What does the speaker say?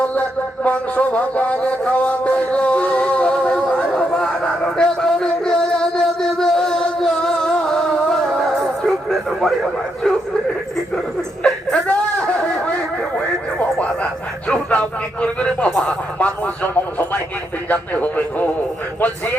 মাংস ভাজা এনে খাওয়াতে গো। এখন কে এনে দিবে গো? চুপ রে ভাই আমার, চুপ রে, কি করবে? হয়েছে হয়েছে বাবা, না চুপ দাও, কি করবে রে বাবা? মানুষ জন্ম সবাইকে একদিন যেতে হবে গো। বলছি।